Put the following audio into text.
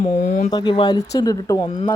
മോന്താക്കി വലിച്ചിട്ടിട്ട് ഒന്നാ.